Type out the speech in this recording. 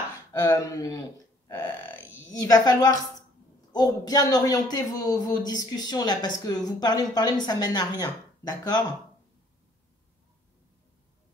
Il va falloir bien orienter vos discussions là, parce que vous parlez, vous parlez, mais ça mène à rien, d'accord?